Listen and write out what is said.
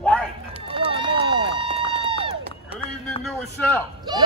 Good evening, New Rochelle.